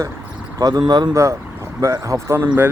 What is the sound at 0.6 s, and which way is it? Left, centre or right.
Speech, right.